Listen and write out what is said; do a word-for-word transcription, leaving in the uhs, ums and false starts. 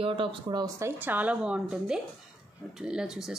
Tops కూడా వస్తాయి, చాలా బాగుంటుంది. ఇలా చూసే.